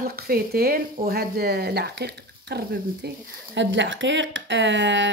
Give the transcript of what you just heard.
القفيتين وهاد العقيق، قربي بنتي، هاد العقيق.